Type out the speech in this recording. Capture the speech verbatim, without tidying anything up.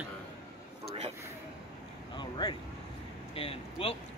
Forever. Alrighty. And, well,